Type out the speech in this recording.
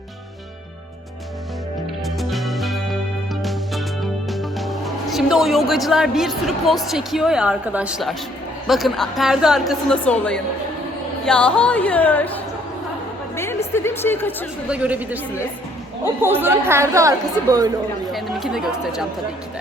Şimdi o yogacılar bir sürü poz çekiyor ya arkadaşlar. Bakın perde arkası nasıl olayın. Ya hayır. Benim istediğim şeyi kaçırdı. Şurada görebilirsiniz. O pozların perde arkası böyle oluyor. Kendiminkini de göstereceğim tabii ki de.